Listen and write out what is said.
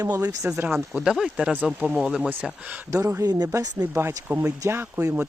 Молився зранку. Давайте разом помолимося. Дорогий Небесний Батько, ми дякуємо.